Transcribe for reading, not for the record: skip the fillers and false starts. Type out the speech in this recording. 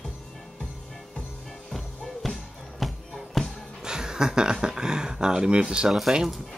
I'll remove the cellophane.